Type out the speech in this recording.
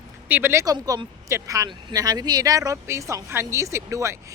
ตีเป็นเลขกลมๆ 7,000 นะคะพี่ๆได้รถปี 2020 ด้วย